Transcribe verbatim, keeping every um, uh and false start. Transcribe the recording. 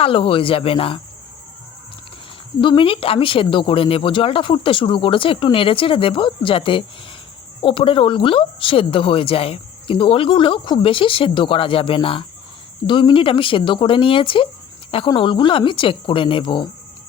কালো হয়ে যাবে না। দু মিনিট আমি সেদ্ধ করে নেব। জলটা ফুটতে শুরু করেছে, একটু নেড়ে চেড়ে দেবো যাতে ওপরের ওলগুলো সেদ্ধ হয়ে যায়, কিন্তু ওলগুলো খুব বেশি সেদ্ধ করা যাবে না। দুই মিনিট আমি সেদ্ধ করে নিয়েছি। এখন ওলগুলো আমি চেক করে নেব।